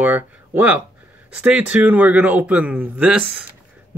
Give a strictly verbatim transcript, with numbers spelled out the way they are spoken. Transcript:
Well, stay tuned. We're gonna open this.